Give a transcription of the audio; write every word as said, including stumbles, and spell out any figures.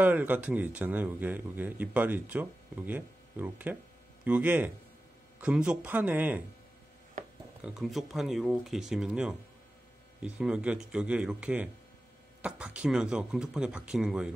같은 게 있잖아요. 요게 요게 이빨이 있죠. 요게 요렇게 요게 금속판에, 그러니까 금속판이 이렇게 있으면요. 있으면 여기가 여기에 이렇게 딱 박히면서 금속판에 박히는 거예요.